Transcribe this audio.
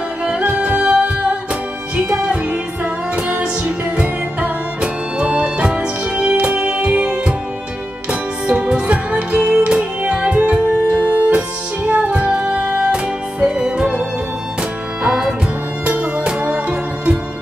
がら光探してた私、その先にある幸せをあなたは。